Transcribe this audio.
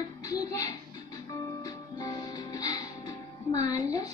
Lagi deh. Males.